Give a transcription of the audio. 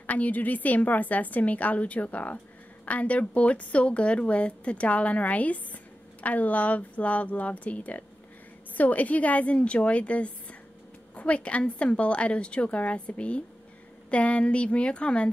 And you do the same process to make aloo chokha. And they're both so good with the dal and rice. I love, love, love to eat it. So if you guys enjoyed this quick and simple Eddoes Chokha recipe, then leave me your comments.